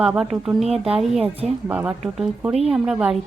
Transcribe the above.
বাবা টোটো নিয়ে দাঁড়িয়ে আছে, বাবার টোটোয় করেই আমরা বাড়ি।